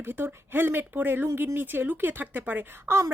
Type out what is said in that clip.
ভিতর হেলমেট পরে লুঙ্গির নিচে লুকিয়ে থাকতে পারে। আমরা।